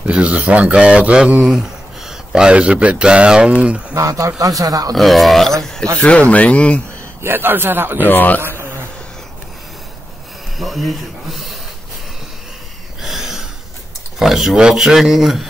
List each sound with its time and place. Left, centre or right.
0.0 s speech: right
3.9 s speech: right
4.4 s speech: right
4.9 s speech: centre
5.9 s speech: centre
7.2 s a man's voice: right
8.1 s a man's voice: left
10.6 s speech: centre
13.0 s a sound: centre
14.2 s speech: centre